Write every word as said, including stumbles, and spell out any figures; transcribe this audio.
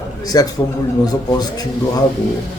색소폰 불면서 버스킹도 하고.